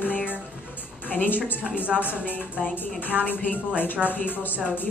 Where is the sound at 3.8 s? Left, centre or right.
Left.